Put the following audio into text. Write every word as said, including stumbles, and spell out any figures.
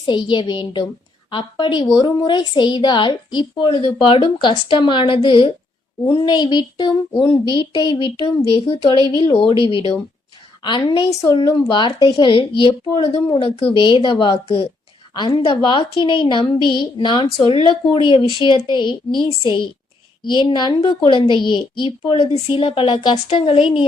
செய்ய வேண்டும். அப்படி ஒரு முறை செய்தால் இப்பொழுது படும் கஷ்டமானது உன்னை விட்டும் உன் வீட்டை விட்டும் வெகு தொலைவில் ஓடிவிடும். அன்னை சொல்லும் வார்த்தைகள் எப்பொழுதும் உனக்கு வேத வாக்கு. அந்த வாக்கினை நம்பி நான் சொல்லக்கூடிய விஷயத்தை நீ செய். என் அன்பு குழந்தையே, இப்பொழுது சில பல கஷ்டங்களை நீ